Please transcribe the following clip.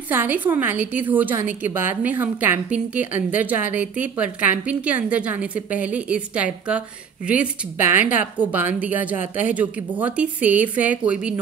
सारे फॉर्मेलिटीज़ हो जाने के बाद में हम कैंपिन के अंदर जा रहे थे, पर कैंपिन के अंदर जाने से पहले इस टाइप का रिस्ट बैंड आपको बांध दिया जाता है जो कि बहुत ही सेफ है, कोई भी।